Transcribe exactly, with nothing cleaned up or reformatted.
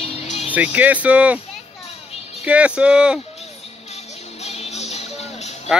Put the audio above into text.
Say queso. Queso.